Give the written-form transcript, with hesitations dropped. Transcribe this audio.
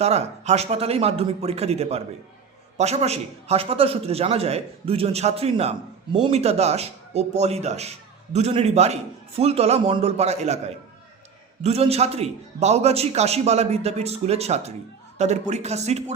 তারা হাসপাতালেই মাধ্যমিক পরীক্ষা দিতে পারবে। পাশাপাশি হাসপাতাল সূত্রে জানা যায়, দুজন ছাত্রীর নাম মৌমিতা দাস ও পলি দাস। দুজনেরই বাড়ি ফুলতলা মণ্ডলপাড়া এলাকায়। দুজন ছাত্রী বাউগাছি কাশীবালা বিদ্যাপীঠ স্কুলের ছাত্রী। তাদের পরীক্ষা সিট।